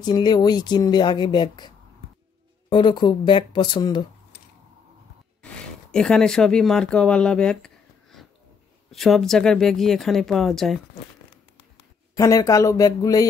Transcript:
কিনলে ওই কিনবে আগে ব্যাগ, ওরও খুব ব্যাগ পছন্দ। এখানে সবই মার্কাওয়ালা ব্যাগ, সব জায়গার ব্যাগই এখানে পাওয়া যায়। এখানের কালো ব্যাগগুলোই।